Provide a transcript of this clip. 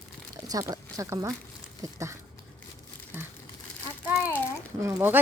잡아, 잠깐만. 됐다. 아까예요. 응, 뭐가